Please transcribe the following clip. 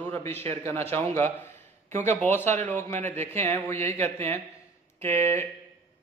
अभी शेयर करना चाहूँगा, क्योंकि बहुत सारे लोग मैंने देखे हैं वो यही कहते हैं कि।